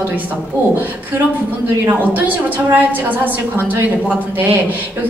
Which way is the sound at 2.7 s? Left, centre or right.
Right.